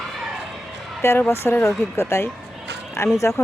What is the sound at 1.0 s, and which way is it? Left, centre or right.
Speech, left.